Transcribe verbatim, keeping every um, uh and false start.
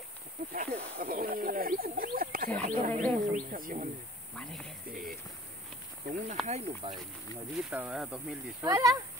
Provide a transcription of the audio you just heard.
¿Será que regreso? Va a regresar. Con una Hilux, nuevita, ¿verdad? dos mil dieciocho. Hola.